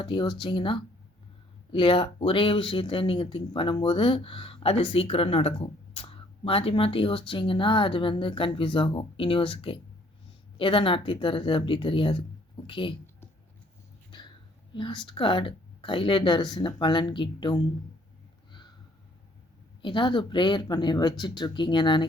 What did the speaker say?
யோசிச்சிங்கன்னா இல்லையா, ஒரே விஷயத்தை நீங்கள் திங்க் பண்ணும்போது அது சீக்கிரம் நடக்கும். மாற்றி மாற்றி யோசிச்சிங்கன்னா அது வந்து கன்ஃபியூஸ் ஆகும் யூனிவர்ஸுக்கே, எதை நடத்தி தரது அப்படி தெரியாது. Okay, last card, கையிலே தரிசன பலன் கிட்டும். ஏதாவது ப்ரேயர் பண்ணி வச்சிட்ருக்கீங்க. நான்.